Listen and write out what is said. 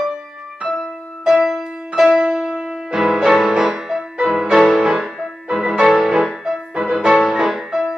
(no speech)